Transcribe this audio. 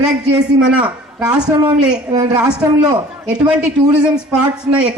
Attract చేసి మన రాష్ట్రంలో ఎటువంటి టూరిజం స్పాట్స్ ఉన్నాయి.